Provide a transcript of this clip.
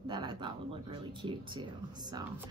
That I thought would look really cute too. So.